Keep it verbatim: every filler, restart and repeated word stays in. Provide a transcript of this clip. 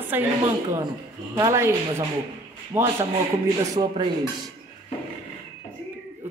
Saindo mancando. Fala aí, meus amor. Mostra, amor, a comida sua pra eles.